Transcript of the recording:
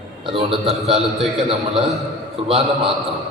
അതുകൊണ്ട് തൽക്കാലത്തേക്ക് നമ്മൾ കുർബാന മാത്രം.